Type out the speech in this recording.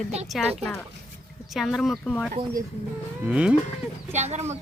చేట్ల Chandramukhi phone చేసింది. చంద్రముఖి.